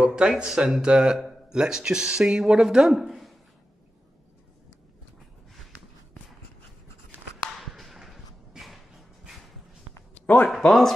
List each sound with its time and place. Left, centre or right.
0.0 s speech: centre
7.5 s a sound: centre
10.2 s speech: left
10.6 s speech: centre